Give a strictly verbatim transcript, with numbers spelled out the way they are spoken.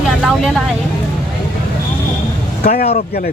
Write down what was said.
लावलेला आहे. काय आरोप केलाय?